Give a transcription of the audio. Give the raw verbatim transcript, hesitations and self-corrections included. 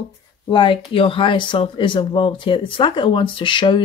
Like your higher self is involved here. It's like it wants to show you.